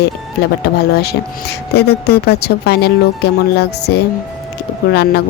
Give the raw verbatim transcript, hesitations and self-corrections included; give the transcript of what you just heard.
ফ্লেভারটা ভালো আসে। তো দেখতেই পাচ্ছ ফাইনাল লুক কেমন লাগছে রান্না।